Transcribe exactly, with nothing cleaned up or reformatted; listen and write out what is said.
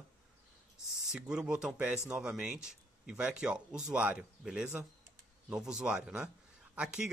Segura o botão P S novamente e vai aqui, ó, usuário, beleza? Novo usuário, né? Aqui,